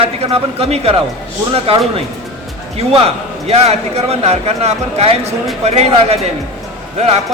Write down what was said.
अतिक्रमण आपण कमी करावं, पूर्ण काढू नये किंवा या अतिक्रमण धारकांना आपण कायमस्वरूपी पर्यायी जागा द्यावी. जर आपण